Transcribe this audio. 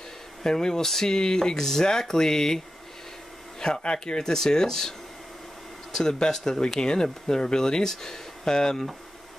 And we will see exactly how accurate this is to the best that we can of their abilities.